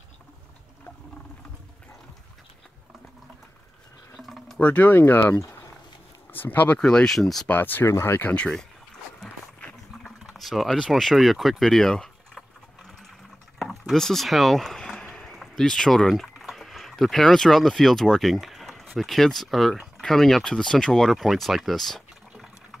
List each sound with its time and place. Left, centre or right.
4.2 s a sound: centre
4.6 s speech: left
5.0 s speech: left
5.4 s a sound: left
6.3 s speech: left
6.8 s speech: centre
7.2 s speech: centre
7.4 s speech: left
7.8 s speech: left
10.0 s boiling: centre
11.0 s a sound: centre
13.6 s rowboat: centre
13.9 s speech: centre